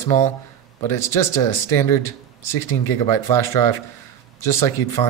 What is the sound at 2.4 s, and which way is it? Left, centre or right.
Speech, right.